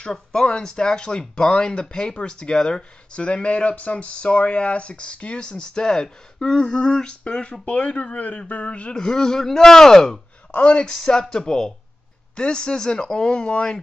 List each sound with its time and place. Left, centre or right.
0.0 s speech: centre
7.6 s speech: left
8.9 s speech: centre
10.5 s speech: left